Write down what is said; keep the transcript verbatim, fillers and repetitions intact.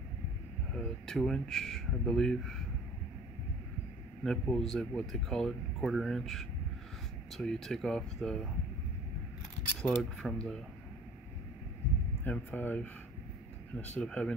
Uh, two inch, I believe, nipple is what they call it, quarter inch. So you take off the plug from the M five, and instead of having